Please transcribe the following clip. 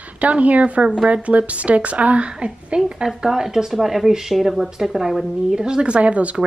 Down here for red lipsticks, I think I've got just about every shade of lipstick that I would need, especially because I have those gray.